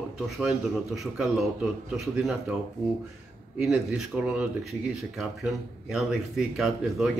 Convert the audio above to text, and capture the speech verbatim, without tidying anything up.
Τόσο έντονο, τόσο καλό, τόσο δυνατό, που είναι δύσκολο να το εξηγήσει σε κάποιον εάν δεν έρθει κάτω εδώ.